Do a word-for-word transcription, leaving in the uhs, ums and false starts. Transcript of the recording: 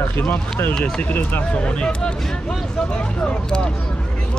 Хирман пухта уже се килош даҳ сомонӣ.